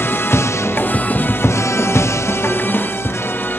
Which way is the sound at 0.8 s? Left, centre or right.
Left.